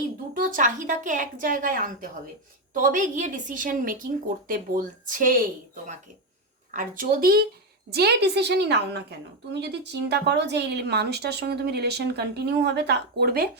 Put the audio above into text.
দুটো চাহিদাকে এক জায়গায় আনতে হবে, তবে গিয়ে ডিসিশন মেকিং করতে বলছে তোমাকে। আর যদি যে ডিসিশনই নাও না কেন, তুমি যদি চিন্তা করো যে এই মানুষটার সঙ্গে তুমি রিলেশন কন্টিনিউ হবে তা করবে।